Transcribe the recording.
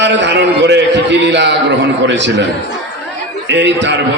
ধারণ করে কি কি লীলা গ্রহণ করেছিলেন, এই তার।